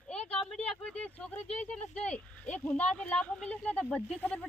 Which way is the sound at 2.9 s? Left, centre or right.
Centre.